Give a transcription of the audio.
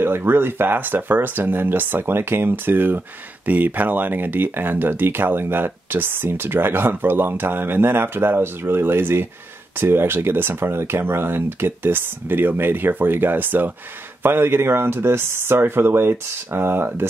Like really fast at first, and then just like when it came to the panel lining and decaling, that just seemed to drag on for a long time. And then after that, I was just really lazy to actually get this in front of the camera and get this video made here for you guys. So finally getting around to this. Sorry for the wait.